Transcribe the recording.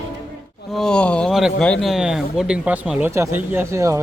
ઓહ, અમારે ભાઈને બોર્ડિંગ પાસમાં લોચા થઈ ગયા છે. હવે.